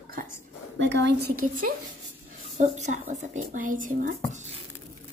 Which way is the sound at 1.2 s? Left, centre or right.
Right.